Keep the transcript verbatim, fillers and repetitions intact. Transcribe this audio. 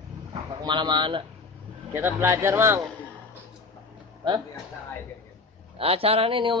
Kemana-mana. Kita belajar, Mang. Hah? Acara ini.